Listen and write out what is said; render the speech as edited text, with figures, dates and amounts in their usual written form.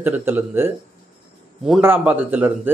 நட்சத்திரத்திலிருந்து மூன்றாம் பாதத்திலிருந்து.